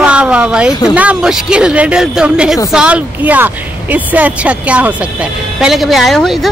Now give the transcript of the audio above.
वाह वाह वाह, इतना मुश्किल रिडल तुमने सॉल्व किया, इससे अच्छा क्या हो सकता है। पहले कभी आए हो इधर?